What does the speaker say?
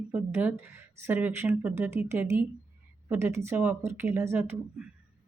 पद्धत, सर्वेक्षण पद्धत इत्यादी पद्धतीचा वापर केला जातो.